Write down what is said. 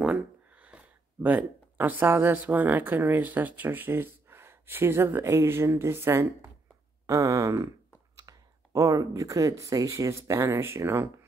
One. But I saw this one. I couldn't resist her. She's of Asian descent. Or you could say she is Spanish, you know.